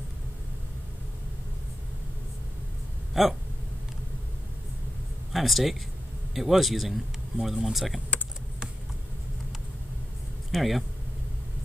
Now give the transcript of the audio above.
Oh, my mistake. It was using more than 1 second. There we go.